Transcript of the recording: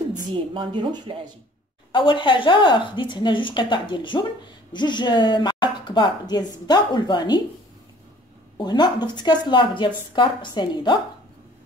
التزيين، ما نديرهمش في العجين. أول حاجة خديت هنا جوج قطع ديال الجبن، جوج معالق كبار ديال الزبدة وال vanille، وهنا ضفت كاس لارب ديال السكر سنيده.